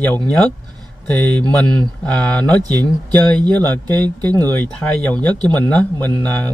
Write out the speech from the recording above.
Dầu nhớt thì mình nói chuyện chơi với là cái người thay dầu nhớt cho mình đó, mình.